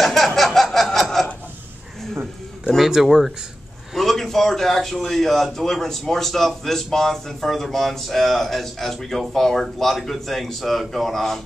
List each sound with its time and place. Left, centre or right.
0.0 s a sound: centre
0.7 s chuckle: centre
2.9 s a man's voice: centre